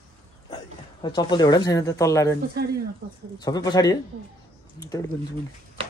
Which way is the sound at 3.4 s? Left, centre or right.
Centre.